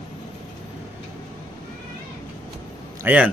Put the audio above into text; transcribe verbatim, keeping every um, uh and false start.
Ayan.